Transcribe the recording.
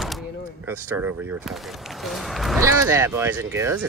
Let's start over. You were talking. Hello there, boys and girls.